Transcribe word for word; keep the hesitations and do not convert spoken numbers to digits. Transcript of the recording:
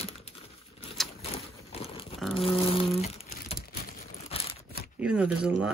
Um, even though there's a lot.